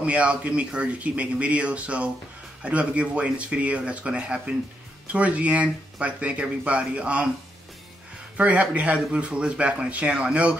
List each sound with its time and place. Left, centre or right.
0.0 s speech: right
8.4 s speech: right